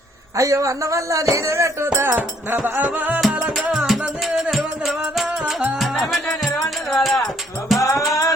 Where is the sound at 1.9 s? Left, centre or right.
Right.